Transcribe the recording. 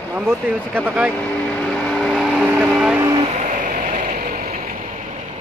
Maun Buti husi Katakai. Husi Katakai.